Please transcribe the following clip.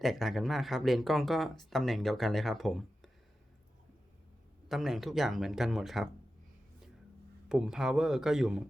แตกต่างกันมากครับ เลนส์กล้องก็ตำแหน่งเดียวกันเลยครับผม ตำแหน่งทุกอย่างเหมือนกันหมดครับ ปุ่ม power ก็อยู่